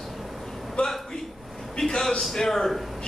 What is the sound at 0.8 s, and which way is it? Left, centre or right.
Speech, left.